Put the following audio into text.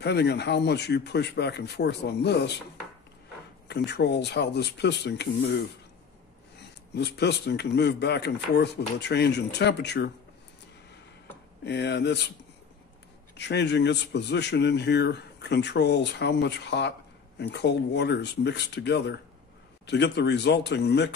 Depending on how much you push back and forth on this, controls how this piston can move. This piston can move back and forth with a change in temperature, and it's changing its position in here controls how much hot and cold water is mixed together to get the resulting mix.